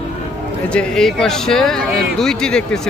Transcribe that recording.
এই যে এই পাশে দুইটি দেখতেছি।